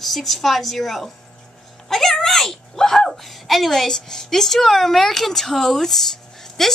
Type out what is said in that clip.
650. I got it right! Woohoo! Anyways, these two are American toads. This